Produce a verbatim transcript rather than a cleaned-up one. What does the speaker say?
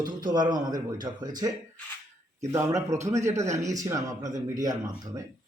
চতুর্থবারও আমাদের বৈঠক হয়েছে, কিন্তু আমরা প্রথমে যেটা জানিয়েছিলাম আপনাদের মিডিয়ার মাধ্যমে।